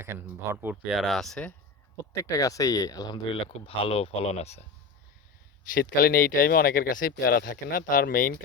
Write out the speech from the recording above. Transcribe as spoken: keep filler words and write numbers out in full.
দেখেন ভরপুর পেয়ারা আছে প্রত্যেকটা গাছেই, আলহামদুলিল্লাহ খুব ভালো ফলন আছে। শীতকালীন এই টাইমে অনেকের কাছেই পেয়ারা থাকে না, তার মেইন।